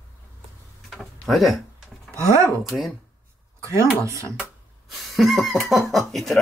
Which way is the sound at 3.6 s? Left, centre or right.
Right.